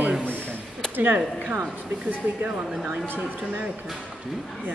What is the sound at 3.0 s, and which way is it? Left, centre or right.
Speech, right.